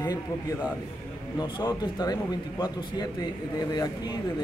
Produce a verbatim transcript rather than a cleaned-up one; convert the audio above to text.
Propiedades. Nosotros estaremos veinticuatro siete desde aquí, desde